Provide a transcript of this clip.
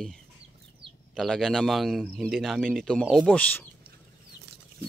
Talaga namang hindi namin ito maubos.